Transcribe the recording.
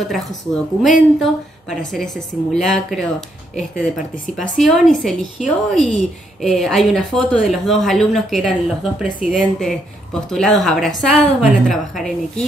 Trajo su documento para hacer ese simulacro de participación y se eligió, y hay una foto de los dos alumnos que eran los dos presidentes postulados abrazados, van a trabajar en equipo.